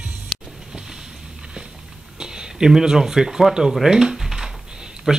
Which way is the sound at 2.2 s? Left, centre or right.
Centre.